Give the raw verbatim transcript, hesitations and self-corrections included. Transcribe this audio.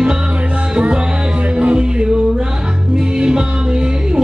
Mama, like a wagon wheel, rock me, mommy.